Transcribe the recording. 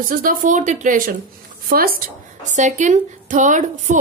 This is the fourth iteration. First, second, third, fourth.